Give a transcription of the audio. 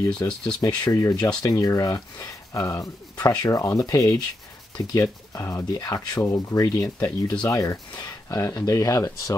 Use this. Just make sure you're adjusting your pressure on the page to get the actual gradient that you desire. And there you have it. So.